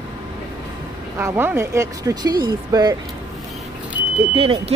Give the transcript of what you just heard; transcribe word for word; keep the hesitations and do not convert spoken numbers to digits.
I wanted extra cheese, but it didn't get.